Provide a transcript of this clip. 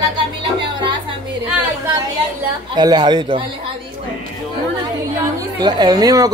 La Camila me abraza, mire. Ay, Camila. Alejadito. Alejadito. El mismo.